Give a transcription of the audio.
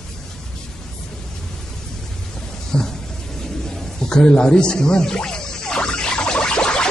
وكان العريس كمان.